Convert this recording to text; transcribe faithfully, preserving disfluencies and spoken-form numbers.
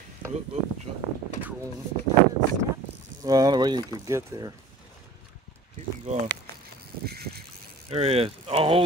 Oh, oh, control. Well, the only way you could get there. Keep him going. There he is. Oh,